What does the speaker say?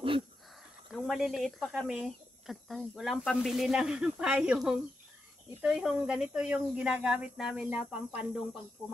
Nung maliliit pa kami, walang pambili ng payong. Ito yung ganito yung ginagamit namin na pangpandong pag.